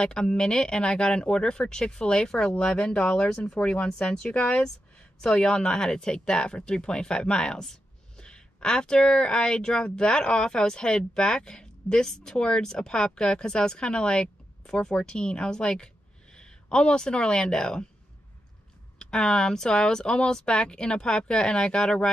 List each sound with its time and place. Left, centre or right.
0.0 s a woman's voice: centre
3.7 s a woman's voice: left
4.3 s speech: left
5.2 s a woman's voice: centre
18.9 s a woman's voice: centre